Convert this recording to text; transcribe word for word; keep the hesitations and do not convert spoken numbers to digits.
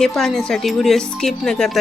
हे पाहण्यासाठी video skip न करता.